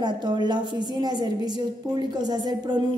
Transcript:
La Oficina de Servicios Públicos hace el pronunciamiento.